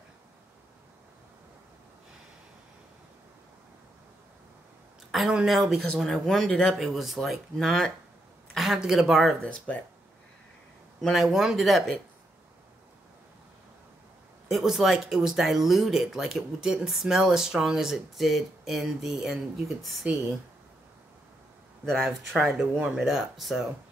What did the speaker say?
I don't know, because when I warmed it up, it was like not, I have to get a bar of this, but when I warmed it up, it was like it was diluted. Like it didn't smell as strong as it did in the, and you could see that I've tried to warm it up. So.